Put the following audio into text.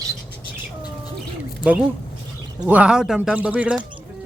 बघू. वाव, टमटम बघू इकडे.